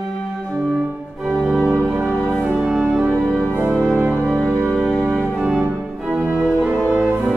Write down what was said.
(no speech)